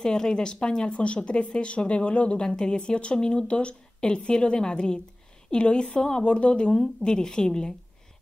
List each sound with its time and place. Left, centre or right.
0.0 s a woman's voice: centre